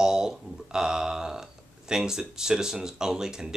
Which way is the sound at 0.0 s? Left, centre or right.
Centre.